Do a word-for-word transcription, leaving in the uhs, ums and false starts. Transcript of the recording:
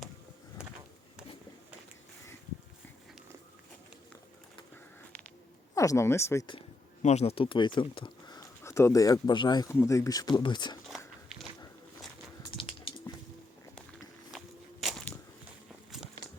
Можна вниз вийти, можна тут вийти, ну то хто де як бажає, кому де як більше подобається.